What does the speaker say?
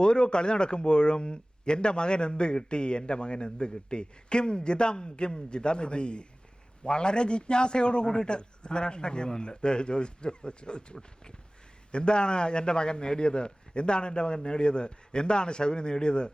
ഓരോ കളി നടക്കുമ്പോഴും എന്റെ മകൻ എന്ത് കിട്ടി, എന്റെ മകൻ എന്ത് കിട്ടി, കിം ജിതം കിം ജിതമിതി. വളരെ ജിജ്ഞാസയോട് കൂടിയിട്ട് ധൃതരാഷ്ട്രർ ചോദിച്ചുകൊണ്ടിരിക്കും. എന്താണ് എന്റെ മകൻ നേടിയത്, എന്താണ് എന്റെ മകൻ നേടിയത്, എന്താണ് ശകുനി നേടിയത്.